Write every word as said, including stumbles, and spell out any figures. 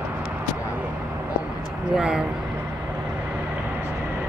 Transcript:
Wow.